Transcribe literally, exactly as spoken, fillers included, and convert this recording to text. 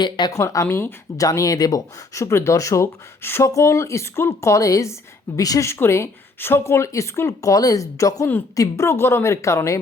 এখন আমি জানিয়ে দেব। সুপ্রিয় দর্শক, সকল স্কুল কলেজ, বিশেষ করে সকল স্কুল কলেজ যখন তীব্র গরমের কারণে।